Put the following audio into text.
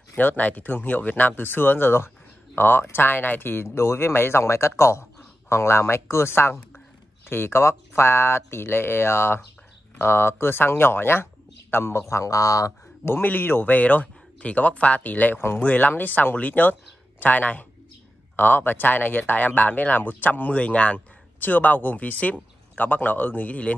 Nhớt này thì thương hiệu Việt Nam từ xưa đến giờ rồi. Đó, chai này thì đối với máy dòng máy cắt cỏ hoặc là máy cưa xăng thì các bác pha tỷ lệ cưa xăng nhỏ nhá, tầm khoảng 40 ly đổ về thôi, thì các bác pha tỷ lệ khoảng 15 lít xăng 1 lít nhớt chai này. Đó, và chai này hiện tại em bán với là 110.000, chưa bao gồm phí ship. Các bác nào ưng ý thì liên.